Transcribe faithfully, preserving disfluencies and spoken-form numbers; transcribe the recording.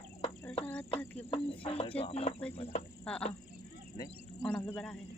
રાધા કે બંસી જબી બજે. હા હા. ને? ઓણા જબર આવે.